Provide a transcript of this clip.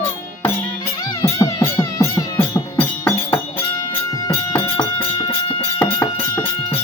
(no speech)